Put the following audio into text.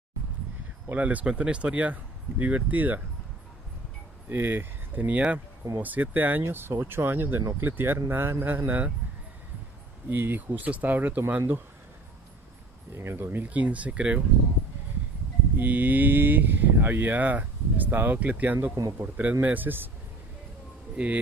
Hola, les cuento una historia divertida. Tenía como 7 años, 8 años de no cletear nada, nada, nada. Y justo estaba retomando en el 2015, creo. Y había estado cleteando como por 3 meses.